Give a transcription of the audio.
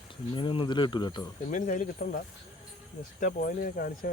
ചെമ്മീനൊന്നും ഇതിൽ കിട്ടൂല കേട്ടോ. ചെമ്മീൻ കയ്യിൽ കിട്ടണ്ട, ജസ്റ്റ് ആ പോയിന്റ് കാണിച്ചാൽ.